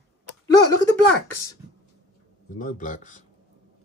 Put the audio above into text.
Look at the blacks. There's no blacks.